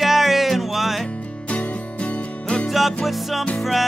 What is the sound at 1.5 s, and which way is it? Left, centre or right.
Music, left.